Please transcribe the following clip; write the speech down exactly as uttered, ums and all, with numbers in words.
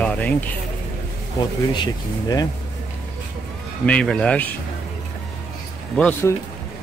Renk potpuri şeklinde meyveler. Burası.